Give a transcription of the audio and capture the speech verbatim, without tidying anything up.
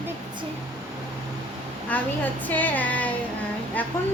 দেখছে। আমি হচ্ছে এখন।